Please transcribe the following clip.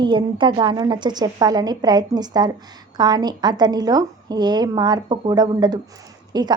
ఎంతగానో నచ్చ చెప్పాలని ప్రయత్నిస్తారు. కానీ అతనిలో ఏ మార్పు కూడా ఉండదు. ఇక.